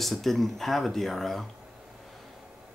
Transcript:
That didn't have a DRO.